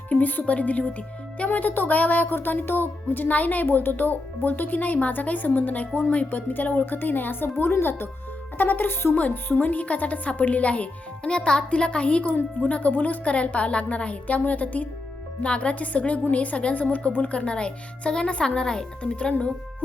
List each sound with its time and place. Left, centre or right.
0.1 s speech: left
3.7 s speech: left
6.5 s speech: left
7.6 s speech: left
8.5 s speech: left
9.6 s speech: left
17.3 s speech: left